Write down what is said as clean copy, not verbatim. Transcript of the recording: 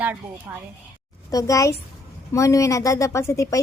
દાળ બહુ ભાવે. તો ગાઈસ, મનુ એના દાદા પાસેથી પૈસા.